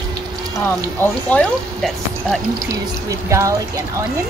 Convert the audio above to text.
Olive oil that's infused with garlic and onion.